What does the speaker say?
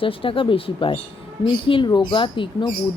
টাকা বেশি পায়। নিখিল রোগা, তীক্ষ্ণ।